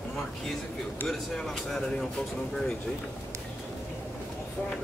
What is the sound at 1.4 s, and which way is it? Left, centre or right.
Speech, centre.